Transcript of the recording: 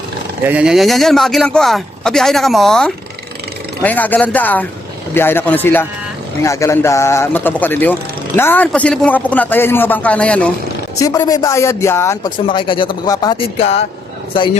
Yan, yan, yan, yan, yan, yan. Maagi lang ko ah. Pabiyahe na kamo. Maayong aga lang da ah. Pabiyahe na kuno sila. Maayong aga lang da. Matabok ka ninyo. Nan, pasilip ko, mga kapuknat. Ayan yung mga bangka na yan, oh. Siyempre may bayad yan pag sumakay ka dyan, magpapahatid ka sa inyo.